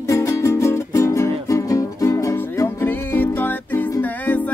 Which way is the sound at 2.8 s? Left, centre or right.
Left.